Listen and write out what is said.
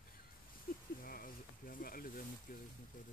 Ja, also wir haben ja alle damit gerechnet heute.